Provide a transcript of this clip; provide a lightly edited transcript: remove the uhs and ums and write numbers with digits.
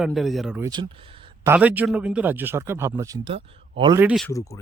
আন্ডারে যারা রয়েছেন তাদের জন্য কিন্তু রাজ্য সরকার ভাবনা চিন্তা অলরেডি শুরু করে।